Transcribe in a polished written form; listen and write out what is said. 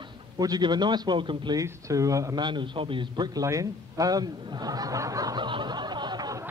Would you give a nice welcome, please, to a man whose hobby is bricklaying?